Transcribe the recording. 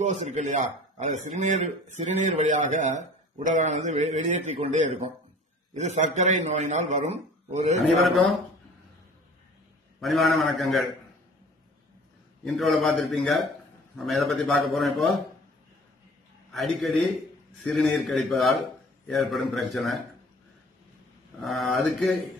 Glucose இருக்கு இல்லையா, அதை சிறுநீர் வழியாக உடலானது வெளியேற்றிக் கொண்டே இருக்கும். இது சர்க்கரை நோயினால் வரும் ஒரு. அனைவருக்கும் பணிவான வணக்கங்கள். இன்ட்ரோல பார்த்திருப்பீங்க, நம்ம எதை பத்தி பார்க்க போறோம் இப்போ? அடிக்கடி சிறுநீர் கழிப்பதால் ஏற்படும் பிரச்சனை. அதுக்கு